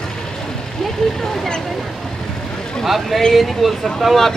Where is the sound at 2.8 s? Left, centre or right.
Centre.